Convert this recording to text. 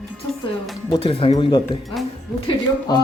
미쳤어요. 모텔에서 당해보니까 어때? 아, 모텔이요?